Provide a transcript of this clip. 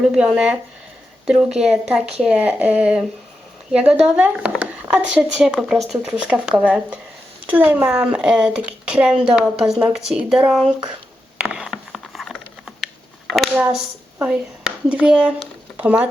Ulubione, drugie takie jagodowe, a trzecie po prostu truskawkowe. Tutaj mam taki krem do paznokci i do rąk oraz dwie pomadki.